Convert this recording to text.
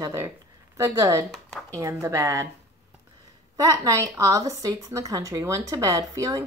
Other, the good and the bad. That night, all the states in the country went to bed feeling